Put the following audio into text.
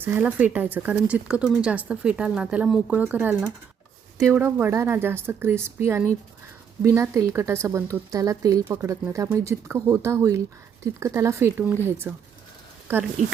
ह्याला फेटायचं, कारण जितकं तुम्ही जास्त फेटाल ना, त्याला मोकळं कराल ना, तेवढं वडा ना जास्त क्रिस्पी आणि बिना तेलकटाचा बनतो, त्याला तेल पकडत नाही. त्यामुळे जितकं होता होईल तितकं त्याला फेटून घ्यायचं, कारण.